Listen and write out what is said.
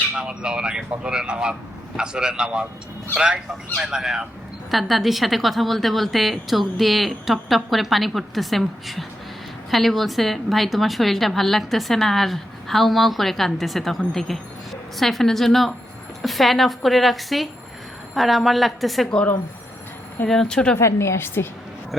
নামাজ যাওয়ার আগে ফজরের নামাজ, আসরের নামাজ প্রায় সবসময় লাগায়। তার দাদির সাথে কথা বলতে বলতে চোখ দিয়ে টপ টপ করে পানি পড়তেছে। খালি বলছে, ভাই তোমার শরীরটা ভাল লাগতেছে না, আর হাউমাউ করে কাঁদতেছে তখন থেকে। সাইফানের জন্য ফ্যান অফ করে রাখছি, আর আমার লাগতেছে গরম, এই জন্য ছোটো ফ্যান নিয়ে আসছি।